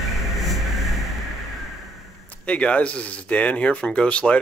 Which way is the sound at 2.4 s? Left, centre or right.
Centre.